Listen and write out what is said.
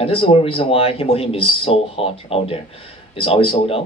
And this is one reason why Hemohim is so hot out there. It's always sold out.